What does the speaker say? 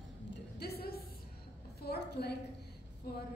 This is fourth, like for.